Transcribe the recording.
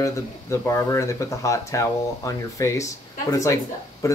The barber and they put the hot towel on your face, but it's like.